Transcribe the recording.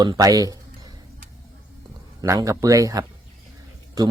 นไป หนังกะเปื่อยครับ